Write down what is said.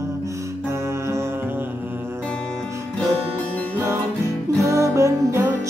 Thật lòng nhớ bên nhau.